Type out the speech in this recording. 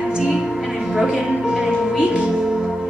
Empty and I'm broken and I'm weak.